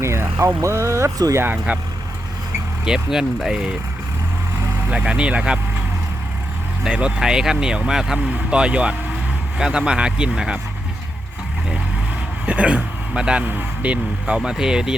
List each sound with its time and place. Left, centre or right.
0.0 s speech: right
2.8 s speech: centre
4.9 s speech: centre
6.8 s speech: centre
12.5 s speech: centre